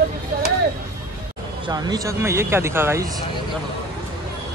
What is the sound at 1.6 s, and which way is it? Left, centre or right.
Speech, centre.